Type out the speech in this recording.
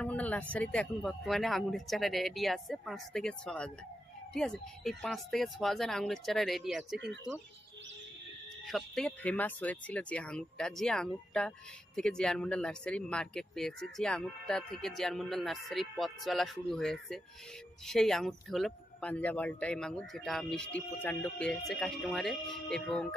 মন্ডল নার্সারিতে এখন বর্তমানে আঙুরের চারা রেডি আছে 5 থেকে 6 হাজার, ঠিক আছে। এই 5 থেকে 6 হাজার আঙুরের চারা রেডি আছে, কিন্তু সবথেকে ফেমাস হয়েছিল যে আঙুরটা থেকে জেআর মন্ডল নার্সারি মার্কেট পেয়েছে, যে আঙুরটা থেকে জেআর মন্ডল নার্সারি পথ চলা শুরু হয়েছে, সেই আঙুরটা হলো পাঞ্জাব অল টাইম আঙুর, যেটা মিষ্টি প্রচণ্ড পেয়েছে কাস্টমারে এবং।